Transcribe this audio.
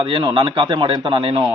ಅದೇನು ನನ್ನ ಖಾತೆ ಮಾಡಿ ಅಂತ ನಾನೇನು.